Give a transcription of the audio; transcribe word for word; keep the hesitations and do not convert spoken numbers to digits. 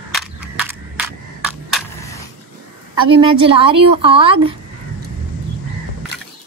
अभी मैं जला रही हूँ आग।